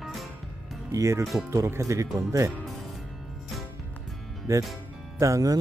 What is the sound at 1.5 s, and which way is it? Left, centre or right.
Speech, right.